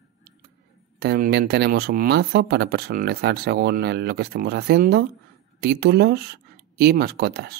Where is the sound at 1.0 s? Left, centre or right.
Right.